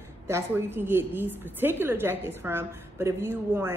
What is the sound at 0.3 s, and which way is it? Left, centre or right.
A woman's voice, centre.